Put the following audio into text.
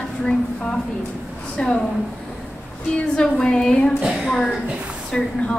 Drink coffee. So he is away for certain holidays.